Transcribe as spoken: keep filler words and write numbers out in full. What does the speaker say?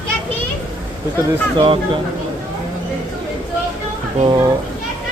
Look at this stock. ഇപ്പോൾ.